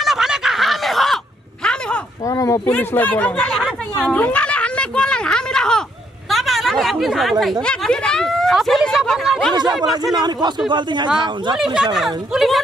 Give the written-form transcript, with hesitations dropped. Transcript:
भनेका हामी हो, हामी हो। म पुलिसलाई बोलाउँछु। ढुङ्गाले हान्ने कोलाई हामीलाई हो। पुलिसलाई बोलाइदिनु अनि कसको गल्ती यहाँ थाहा हुन्छ। पुलिसलाई।